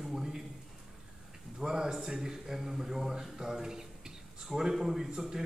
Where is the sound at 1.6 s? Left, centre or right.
Centre.